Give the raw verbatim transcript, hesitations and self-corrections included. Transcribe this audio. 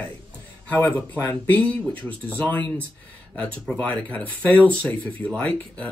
However, Plan B, which was designed uh, to provide a kind of fail-safe, if you like, uh,